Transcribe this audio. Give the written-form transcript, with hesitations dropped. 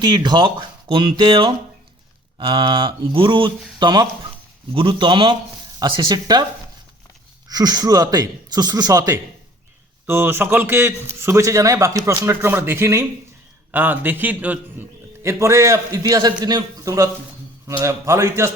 ঢক, কৌন্তেয়, গুরুতমক, আর শেষেরটা শুশ্রূষতে। তো সকলকে শুভেচ্ছা জানাই। বাকি প্রশ্নটা একটু আমরা দেখে নিই, দেখি। এরপরে ইতিহাসের দিনে তোমরা ভালো ইতিহাস।